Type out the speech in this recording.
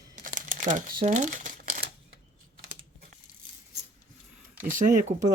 Так, ще. І ще я купила.